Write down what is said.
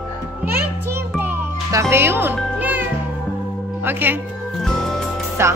Ne qive. Ta thej unë? Ne. Okej. Sa?